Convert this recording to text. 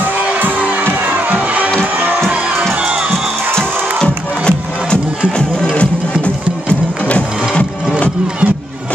Number 6, Romeo Sanchez, Peyton Hestad. Number 14,